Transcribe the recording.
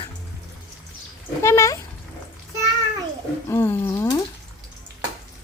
ใช่ไหม ใช่ อืม